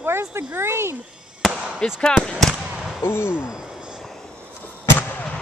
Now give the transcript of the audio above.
Where's the green? It's coming. Ooh.